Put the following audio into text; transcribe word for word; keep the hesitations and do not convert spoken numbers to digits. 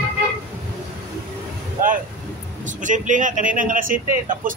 Ah, posible nga, kaninang alas siyete, tapos.